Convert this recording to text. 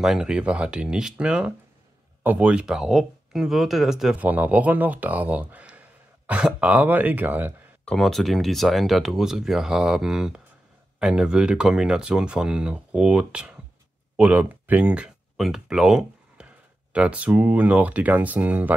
Mein Rewe hat den nicht mehr, obwohl ich behaupten würde, dass der vor einer Woche noch da war. Aber egal. Kommen wir zu dem Design der Dose. Wir haben eine wilde Kombination von Rot oder Pink und Blau. Dazu noch die ganzen